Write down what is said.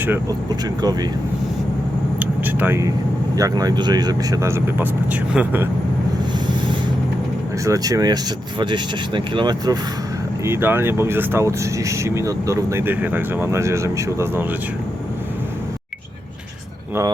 Się odpoczynkowi. Czytaj jak najdłużej, żeby się da, żeby pospać. Także lecimy jeszcze 27 km i idealnie, bo mi zostało 30 minut do równej dychy, także mam nadzieję, że mi się uda zdążyć. No.